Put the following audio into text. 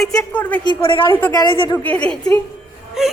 Check করবে কি করে, গাড়ি তো গ্যারেজে ঢুকিয়ে দিয়েছি।